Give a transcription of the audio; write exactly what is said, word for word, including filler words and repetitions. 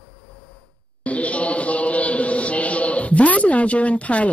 These Nigerian pilots.